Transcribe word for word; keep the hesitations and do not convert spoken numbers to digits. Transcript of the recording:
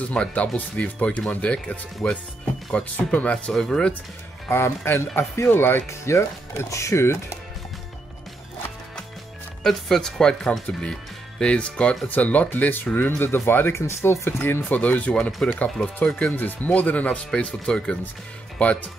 Is my double sleeve Pokemon deck. It's with got super mats over it. Um, and I feel like, yeah, it should. It fits quite comfortably. There's got, it's a lot less room. The divider can still fit in for those who want to put a couple of tokens. There's more than enough space for tokens, but